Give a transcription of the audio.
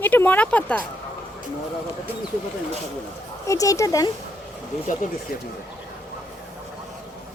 এটা মরা পাতা। মরা পাতা তো নিচে পাতা এমনি থাকবে না। এই যে এটা দেন। দুইটা তো দিচ্ছি আপনাদের।